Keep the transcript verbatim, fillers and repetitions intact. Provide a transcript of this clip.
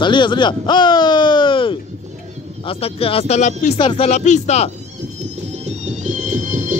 Salida, salida. ¡Ay! Hasta, hasta la pista, hasta la pista.